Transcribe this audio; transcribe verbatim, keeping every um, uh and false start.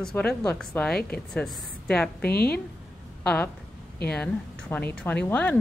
Is what it looks like. It says stepping up in twenty twenty-one.